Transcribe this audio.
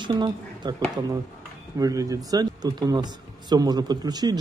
Так вот оно выглядит сзади. Тут у нас все можно подключить.